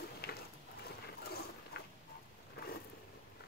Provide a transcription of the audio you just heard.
(no speech)